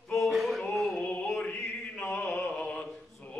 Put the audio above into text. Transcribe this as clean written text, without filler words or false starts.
ողորինաց։